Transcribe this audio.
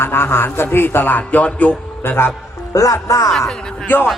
อาหารกันที่ตลาดย้อนยุคนะครับลาดหน้ายอด